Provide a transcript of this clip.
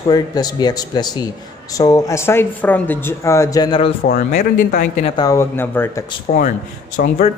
Squared plus bx plus c. So, aside from the general form, mayroon din tayong tinatawag na vertex form. So, ang vertex